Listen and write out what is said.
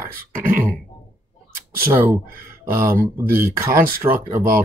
So the construct of